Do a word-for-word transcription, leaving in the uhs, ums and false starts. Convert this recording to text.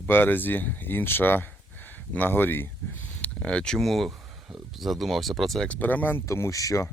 Березі, інша на горі. Е, Чому задумався про цей експеримент? Тому що